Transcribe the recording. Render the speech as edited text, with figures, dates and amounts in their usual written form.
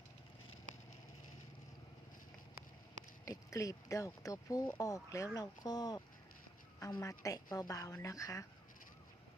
เด็ดกลีบดอกตัวผู้ออกแล้วเราก็ เอามาแตะเบาๆนะคะ